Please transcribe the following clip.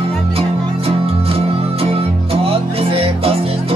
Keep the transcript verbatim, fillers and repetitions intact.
Pa' que sepas que